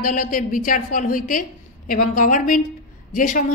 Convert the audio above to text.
আদালতের বিচার ফল হইতে এবং গভর্নমেন্ট যে সমস্ত।